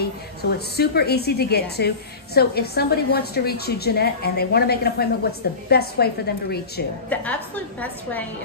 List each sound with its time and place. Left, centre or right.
0.0 s a woman's voice: left
7.1 s a woman's voice: centre